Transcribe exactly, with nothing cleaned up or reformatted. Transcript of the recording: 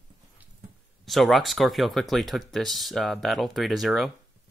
So Rock Scorpio quickly took this uh, battle three to zero.